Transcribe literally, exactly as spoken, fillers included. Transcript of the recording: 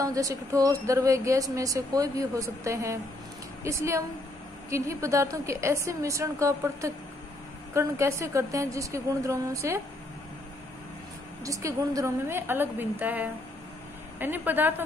जैसे कि ठोस, द्रव्य, गैस में से कोई भी हो सकते हैं। इसलिए हम किन्हीं पदार्थों के ऐसे मिश्रण का पृथक्करण कैसे करते हैं जिसके गुणधर्मों से जिसके गुणधर्मों में अलग भिन्नता है। यानी पदार्थों।